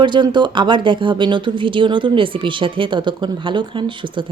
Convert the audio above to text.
পর্যন্ত আবার দেখা হবে নতুন ভিডিও, নতুন রেসিপির সাথে। ততক্ষণ ভালো খান, সুস্থ থাকুন।